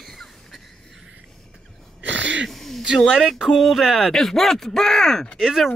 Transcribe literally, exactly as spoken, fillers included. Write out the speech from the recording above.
Let it cool, Dad. It's worth the burn. Is it?